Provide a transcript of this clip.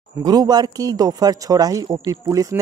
गुरुवार की दोपहर छौराही ओपी पुलिस ने।